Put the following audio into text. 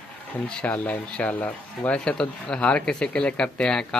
इंशाल्लाह इंशाल्लाह। वैसे तो हर किसी के लिए करते हैं।